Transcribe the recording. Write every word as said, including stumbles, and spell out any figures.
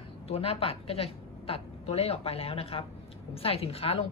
ตัวหน้าปัดก็จะตัดตัวเลขออกไปแล้วนะครับ ผมใส่สินค้าลง